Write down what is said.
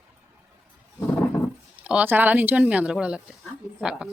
ఓసారి అలా నించోండి మీ అందరూ కూడా. లేకపోతే.